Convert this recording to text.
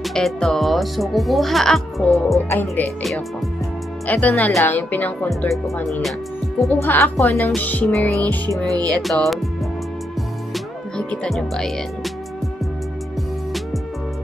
Ito. So, kukuha ako. Ay, hindi. Ayoko. Ito na lang, yung pinang-contour ko kanina. Kukuha ako ng shimmery, shimmery. Ito. Nakikita nyo ba yan?